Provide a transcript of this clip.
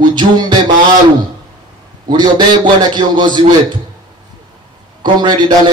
Ujumbe maalum uliobebwa na kiongozi wetu Comrade Daniel.